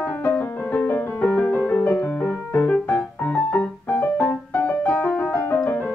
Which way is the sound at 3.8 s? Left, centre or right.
Left.